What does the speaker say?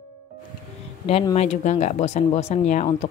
Dan emak juga nggak bosan-bosan ya untuk